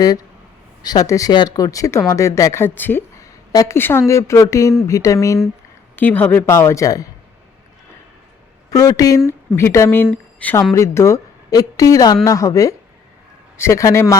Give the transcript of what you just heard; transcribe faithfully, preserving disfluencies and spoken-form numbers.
সাথে শেয়ার করছি, তোমাদের দেখাচ্ছি। একই সঙ্গে প্রোটিন, ভিটামিন কিভাবে পাওয়া যায়। প্রোটিন, ভিটামিন সমৃদ্ধ একটি রান্না হবে, সেখানে।